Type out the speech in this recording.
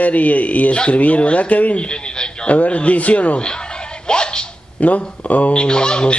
Y escribir, ¿verdad, Kevin? A ver, ¿dice o no? What? No, oh, no, no.